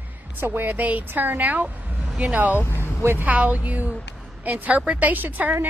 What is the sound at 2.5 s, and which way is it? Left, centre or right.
Speech, left.